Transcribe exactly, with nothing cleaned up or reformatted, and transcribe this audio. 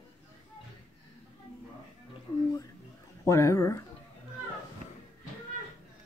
What? Whatever.